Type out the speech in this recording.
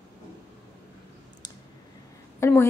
المهم.